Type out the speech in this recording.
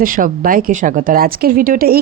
সবাইকে স্বাগত। আর আজকের ভিডিওটা এই